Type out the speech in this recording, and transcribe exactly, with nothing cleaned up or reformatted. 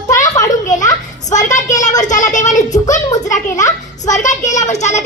पुतळा फाडून गेला. स्वर्गात गेल्यावर ज्याला देवाने झुकून मुजरा केला, स्वर्गात गेल्यावर ज्याला.